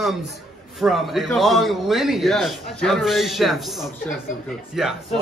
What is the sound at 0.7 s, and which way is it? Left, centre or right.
A man's voice, centre.